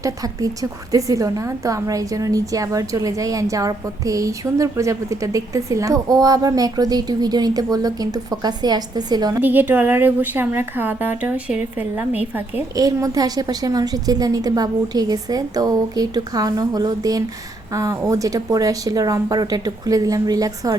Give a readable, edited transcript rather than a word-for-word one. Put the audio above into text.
থাকতে ইচ্ছা করতেছিল না, তো আমরা এই জন্য নিচে আবার চলে যাই। অ্যান্ড যাওয়ার পথে এই সুন্দর প্রজাপতিটা দেখতেছিলাম। তো ও আবার ম্যাক্রো দিয়ে একটু ভিডিও নিতে বললো, কিন্তু ফোকাসে আসতেছিল না। এদিকে ট্রলারে বসে আমরা খাওয়া দাওয়াটাও সেরে ফেললাম এই ফাঁকে। এর মধ্যে আশেপাশের মানুষের চিল্লানিতে বাবু উঠে গেছে, তো ওকে একটু খাওয়ানো হলো। দেন ও যেটা পরে আসছিল রম্পার, ওটা একটু খুলে দিলাম রিল্যাক্স হওয়ার।